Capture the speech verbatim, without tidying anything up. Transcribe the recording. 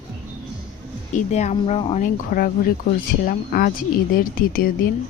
ঈদে আমরা অনেক ঘোরাঘুরি করছিলাম। আজ ঈদের তৃতীয় দিন।